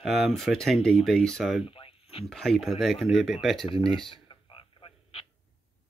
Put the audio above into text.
For a 10 dB, so on paper they're going to be a bit better than this.